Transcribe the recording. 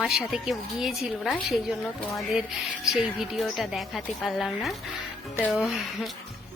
আমার সাথে কেউ গিয়েছিল না, সেই জন্য তোমাদের সেই ভিডিওটা দেখাতে পারলাম না। তো।